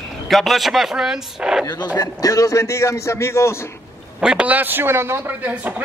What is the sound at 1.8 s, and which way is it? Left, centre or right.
A man's voice, left.